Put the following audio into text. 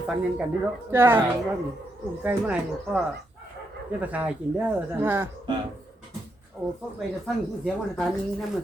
ฝันเห็นกันนี่เนาะ จ้า ว่าอุ้มไก่มาให้พ่อเจ้าประคายกินเด้อซั่น ค่ะ ครับ โอ้ก็ไปฟังเสียงวันฝันนำ